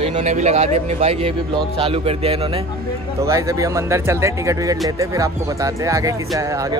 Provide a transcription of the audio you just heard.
इन्होंने भी लगा दी अपनी बाइक, ये भी ब्लॉग चालू कर दिया इन्होंने। तो गाइस अभी हम अंदर चलते हैं, टिकट विकट लेते हैं, फिर आपको बताते हैं आगे किस आगे।